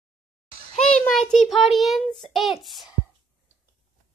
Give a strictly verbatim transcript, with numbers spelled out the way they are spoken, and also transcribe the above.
Hey, my Tea Partians, it's